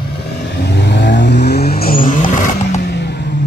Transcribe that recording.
(no speech)